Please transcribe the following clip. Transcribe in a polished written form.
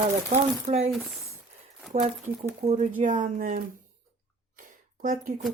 Ale cornflakes, płatki kukurydziane, płatki.